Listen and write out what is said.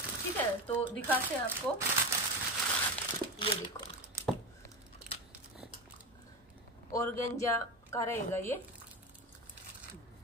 ठीक है। तो दिखाते हैं आपको, ये देखो ऑर्गेंजा का रहेगा ये।